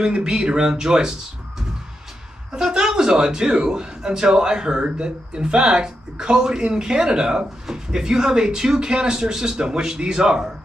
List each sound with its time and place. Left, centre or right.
0.0 s speech: right
2.5 s speech: centre